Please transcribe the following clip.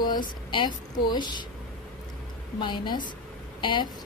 Equals F push minus F.